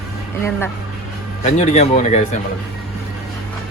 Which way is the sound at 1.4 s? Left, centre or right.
Left.